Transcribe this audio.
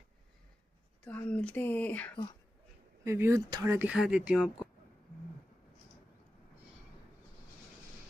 तो हम मिलते हैं, मैं व्यू थोड़ा दिखा देती हूँ आपको।